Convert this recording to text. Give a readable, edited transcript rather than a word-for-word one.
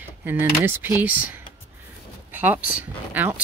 And then this piece pops out.